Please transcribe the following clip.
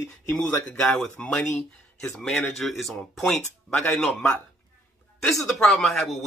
He moves like a guy with money. His manager is on point. Bagay nòmal. This is the problem I have with